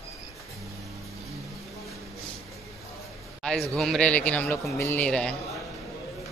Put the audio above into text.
Guys घूम रहे लेकिन हम लोग को मिल नहीं रहा है।